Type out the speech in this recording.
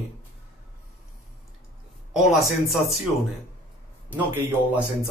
Ho la sensazione, non che io ho la sensazione.